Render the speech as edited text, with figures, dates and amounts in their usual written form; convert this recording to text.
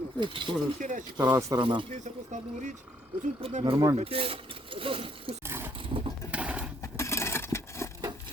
Это тоже вторая сторона. Нормально.